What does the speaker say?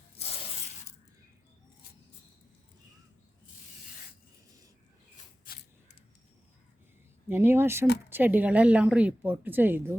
ഞാൻ ഈ വർഷം ചെടികളെല്ലാം റീപോർട്ട് ചെയ്തു.